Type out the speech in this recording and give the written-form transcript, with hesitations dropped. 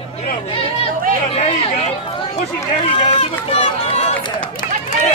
Get over. There you go. Push it. There you go. To the corner.